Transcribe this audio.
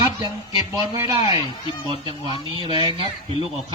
ครับยังเก็บบอลไว้ได้จิ้มบอลจังหวะนี้แรงครับเป็นลูกออก